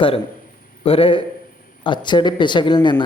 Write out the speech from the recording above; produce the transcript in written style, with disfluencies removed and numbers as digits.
നമസ്കാരം. ഒരു അച്ചടി പിശകിൽ നിന്ന്.